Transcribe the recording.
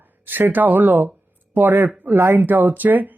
সেটা হলো, পরের লাইনটা হচ্ছে।